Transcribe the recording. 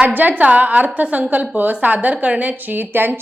राज्याचा अर्थसंकल्प सादर करण्याची त्यांची.